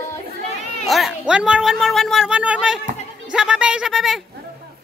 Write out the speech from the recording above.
Oh, one more, one more, one more, one more, more. Isa pa, be, isa pa, be.